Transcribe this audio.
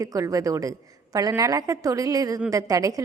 கொள்வதோடு பல நாளாக தொழிலில் இருந்த தடைகள்.